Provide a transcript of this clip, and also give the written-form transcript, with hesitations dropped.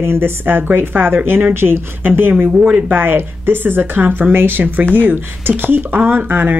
This great father energy and being rewarded by it, this is a confirmation for you to keep on honoring.